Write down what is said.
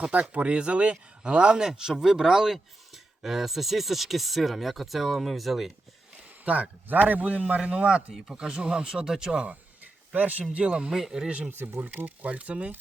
Отак порізали. Головне, щоб ви брали сосисочки з сиром, як оце ми взяли. Так, зараз будемо маринувати і покажу вам, що до чого. Першим ділом ми ріжемо цибульку кольцями.